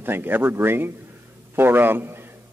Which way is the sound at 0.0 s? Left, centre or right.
Right.